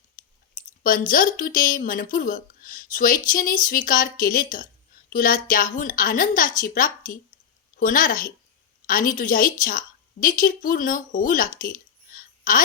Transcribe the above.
पण जर तू ते मनपूर्वक स्वेच्छेने स्वीकार केले तर तुला त्याहून आनंदाची प्राप्ती होणार आहे आणि तुझ्या इच्छा देखील पूर्ण होऊ लागतील.